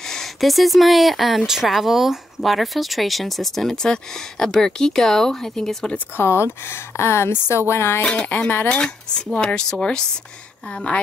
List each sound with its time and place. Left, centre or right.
0.1 s speech: centre
6.1 s a woman's voice: left
8.0 s speech: centre